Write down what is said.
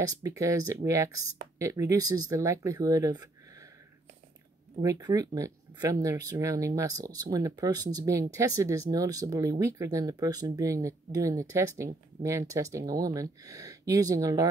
Because it reduces the likelihood of recruitment from their surrounding muscles. When the person's being tested is noticeably weaker than the person doing the testing, man testing a woman, using a